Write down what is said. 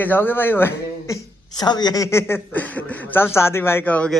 जाओगे भाई? सब यही, सब शादी भाई का हो गए।